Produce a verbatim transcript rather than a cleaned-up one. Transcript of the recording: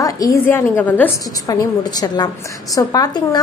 ஈஸியாக நீங்கள் வந்து ஸ்டிச் பண்ணி முடிச்சிடலாம். ஸோ பார்த்தீங்கன்னா.